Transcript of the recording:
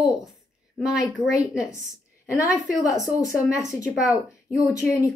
My greatness. And I feel that's also a message about your journey.